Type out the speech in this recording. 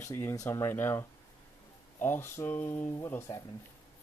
Actually eating some right now. Also, what else happened?